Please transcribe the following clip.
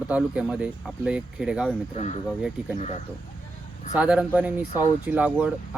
तालुक्यामध्ये आपलं एक खेडेगाव आहे मित्रांनो, दुगाव या ठिकाणी राहतो. साधारणपणे मी साहोची लागवड.